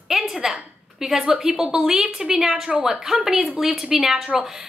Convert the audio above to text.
into them. Because what people believe to be natural, what companies believe to be natural,